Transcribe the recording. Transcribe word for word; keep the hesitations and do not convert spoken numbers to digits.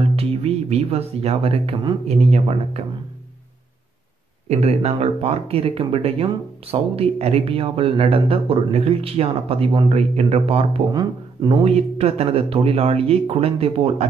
TV viewers யாவருக்கும் இனிய வணக்கம். இன்று நாங்கள் பார்க்க இருக்கும் விடயம் சவுதி அரேபியாவில் நடந்த ஒரு நிகழ்ச்சியான பதிவொன்றை என்று பார்ப்போம். நோயுற்ற தனது தொழிலாளியை குழந்தை போல்.